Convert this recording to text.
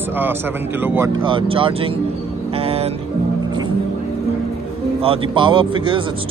7 kilowatt charging, and the power up figures, it's